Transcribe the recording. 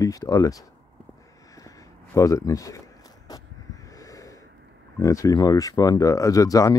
Liegt alles. Ich weiß es nicht. Jetzt bin ich mal gespannt. Also das sah